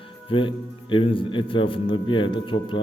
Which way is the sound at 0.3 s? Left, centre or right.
Left.